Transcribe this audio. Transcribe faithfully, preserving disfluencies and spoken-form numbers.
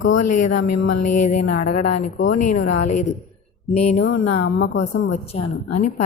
లేదా మిమ్మల్ని ఏదైనా అడగడానికో నేను రాలేదు. నేను నా అమ్మ కోసం వచ్చాను అని.